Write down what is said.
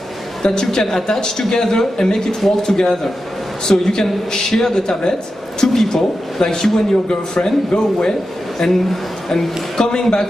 That you can attach together and make it work together. So you can share the tablet, two people, like you and your girlfriend, go away and coming back.